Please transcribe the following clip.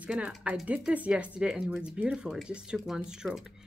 I did this yesterday and it was beautiful. It just took one stroke.